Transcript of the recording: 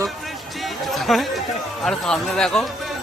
আর সামনে দেখো।